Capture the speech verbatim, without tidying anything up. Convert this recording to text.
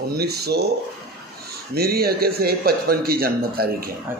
उन्नीस सौ मेरी है कैसे पचपन की जन्म तारीख है।